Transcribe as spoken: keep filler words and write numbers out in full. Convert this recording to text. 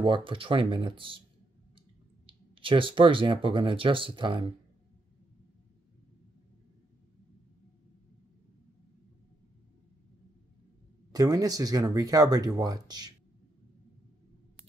Walk for twenty minutes. Just for example, I'm gonna adjust the time. Doing this is gonna recalibrate your watch.